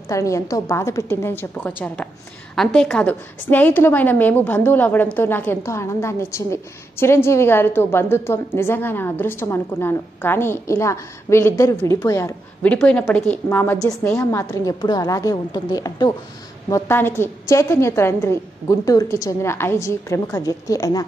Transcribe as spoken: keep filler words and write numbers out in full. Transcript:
తనని ఎంతో బాధ పెట్టిందని చెప్పుకొచ్చారట. అంతేకాదు, స్నేహితులమైన మేము బంధువులు అవ్వడంతో నాకు ఎంతో ఆనందాన్ని ఇచ్చింది. చిరంజీవి గారితో బంధుత్వం నిజంగా నా అదృష్టం అనుకున్నాను. కానీ ఇలా వీళ్ళిద్దరూ విడిపోయారు. విడిపోయినప్పటికీ మా మధ్య స్నేహం మాత్రం ఎప్పుడూ అలాగే ఉంటుంది అంటూ మొత్తానికి చైతన్య తండ్రి గుంటూరుకి చెందిన ఐజీ ప్రముఖ వ్యక్తి అయిన